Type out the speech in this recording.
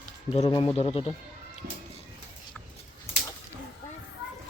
ধরো মামু, ধরো তো।